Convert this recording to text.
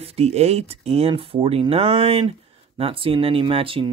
58 and 49. Not seeing any matching